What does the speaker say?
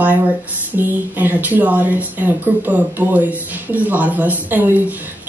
Fireworks, me and her two daughters and a group of boys. There's a lot of us, and we